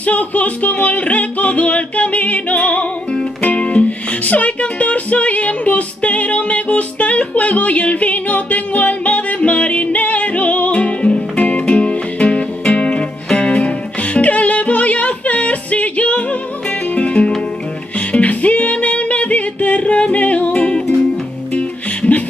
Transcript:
Ojos como el recodo al camino. Soy cantor, soy embustero, me gusta el juego y el vino, tengo alma de marinero. ¿Qué le voy a hacer si yo nací en el Mediterráneo? Nací